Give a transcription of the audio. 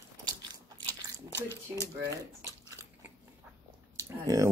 You put two breads. Yeah.